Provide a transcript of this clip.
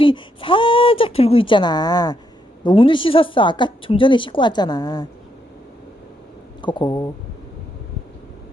살짝 들고 있잖아. 너 오늘 씻었어. 아까 좀 전에 씻고 왔잖아. 코코.